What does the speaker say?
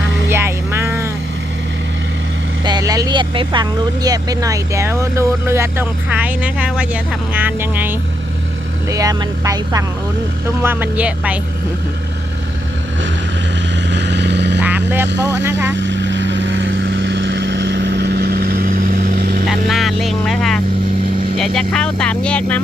ลำใหญ่มาก แต่ละเลียดไปฝั่งนู้นเยอะไปหน่อยเดี๋ยวดูเรือตรงท้ายนะคะ ว่าจะทำงานยังไง เรือมันไปฝั่งนู้นตุ้มว่ามันเยอะไป ตามเรือโป๊ะนะคะ ด้านหน้าเล็งแล้วค่ะ เดี๋ยวจะเข้าตามแยกน้ำ